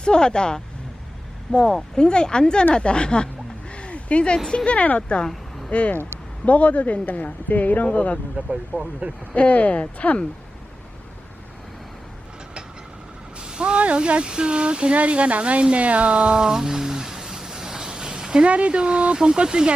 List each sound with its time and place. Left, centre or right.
0.0 s speech: left
3.7 s a sound: left
4.4 s speech: left
5.3 s a sound: centre
6.4 s speech: left
7.0 s speech: left
8.7 s speech: left
9.3 s speech: left
13.4 s speech: right
15.6 s a sound: right
18.4 s speech: right